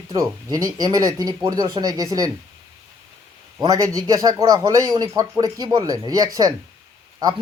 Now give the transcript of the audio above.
মিত্র যিনি এমএলএ, তিনি পরিদর্শনে গেছিলেন, ওনাকে জিজ্ঞাসা করা হলেই উনি ফট করে কি বললেন, রিয়াকশান। আপনি।